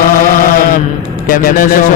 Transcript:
কেমনে।